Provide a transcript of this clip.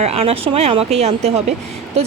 আনার সময় আমাকেই আনতে হবে। তো।